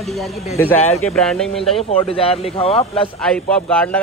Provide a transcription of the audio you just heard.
Dzire की branding मिल जाएगी, Ford Dzire लिखा हुआ, plus I pop guard.